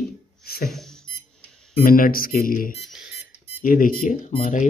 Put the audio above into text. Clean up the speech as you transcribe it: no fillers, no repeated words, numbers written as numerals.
Minutes के लिए। ये देखिए हमारा ये।